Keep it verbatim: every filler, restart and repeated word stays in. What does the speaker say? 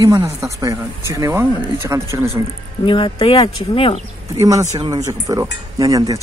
Imanasataq payqa chiqniwan icha qanta chiqnisunki? Ñuqataya chiqniwan. Pero imanas chiqnisunki, pero ñañantiq.